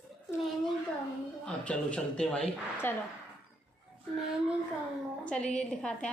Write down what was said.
मैं नहीं कहूँगा। अब चलो चलते भाई। चलो। मैं नहीं कहूँगा। चलिए दिखाते हैं।